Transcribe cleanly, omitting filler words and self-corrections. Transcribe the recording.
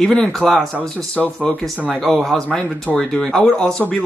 Even in class, I was just so focused and like, oh, how's my inventory doing? I would also be